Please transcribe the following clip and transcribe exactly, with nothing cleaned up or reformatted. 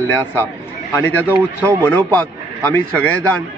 आसा आनी ताचो उत्सव मनोवपाक आमी सगळे जाण.